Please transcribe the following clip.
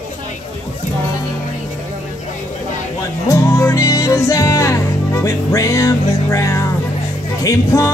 One morning as I went rambling round, I came upon.